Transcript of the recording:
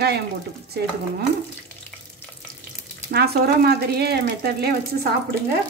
வெங்காயம் போட்டு சேர்த்துக்கணும். நான் சொல்கிற மாதிரியே மெத்தட்லேயே வச்சு சாப்பிடுங்க.